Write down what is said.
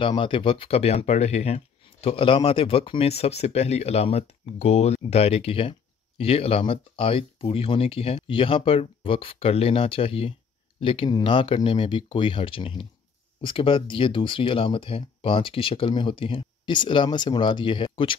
अलामात वक्फ़ का बयान पढ़ रहे हैं। तो अलामात वक्फ़ में सबसे पहली अलामत गोल दायरे की है। ये अलामत आयत पूरी होने की है। यहाँ पर वक्फ़ कर लेना चाहिए, लेकिन ना करने में भी कोई हर्ज नहीं। उसके बाद ये दूसरी अलामत है, 5 की शक्ल में होती है। इस अलामत से मुराद ये है कुछ।